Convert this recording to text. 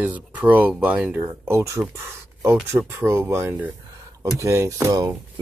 Is Pro Binder, Ultra Pro Binder. Okay, so.